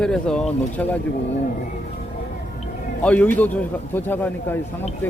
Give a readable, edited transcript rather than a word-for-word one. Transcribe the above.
호텔에서 놓쳐가지고 여의도 도착하니까 상암대.